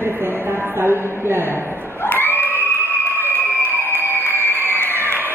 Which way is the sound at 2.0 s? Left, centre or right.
Left.